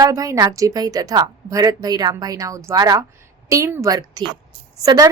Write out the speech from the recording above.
ભાઈ નાગજીભાઈ તથા ભરતભાઈ રામભાઈનાઓ દ્વારા ટીમ વર્કથી સદર.